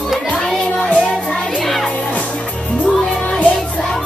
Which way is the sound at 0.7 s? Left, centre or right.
Left.